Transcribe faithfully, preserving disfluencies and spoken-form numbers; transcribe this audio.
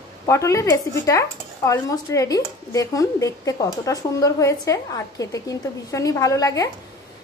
পটলের রেসিপিটা almost ready. দেখুন দেখতে কতটা সুন্দর হয়েছে আর খেতে কিন্তু ভীষণই ভালো লাগে।